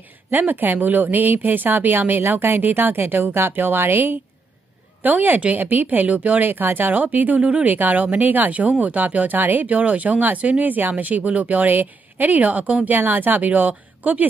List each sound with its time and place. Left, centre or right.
0.3 s speech: right